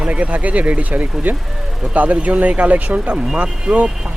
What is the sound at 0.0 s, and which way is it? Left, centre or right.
Speech, right.